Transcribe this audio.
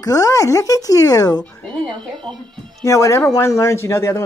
Good. Look at you. No, careful. You know, whatever one learns, you know the other one.